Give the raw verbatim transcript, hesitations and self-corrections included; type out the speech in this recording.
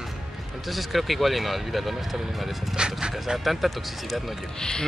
Entonces creo que igual y no, olvídalo, no he estado en una de esas tan tóxicas. A tanta toxicidad no llego.